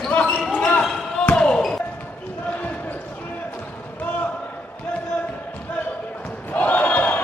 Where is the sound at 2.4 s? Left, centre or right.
Left.